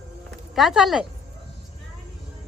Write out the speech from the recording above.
काय चाललंय?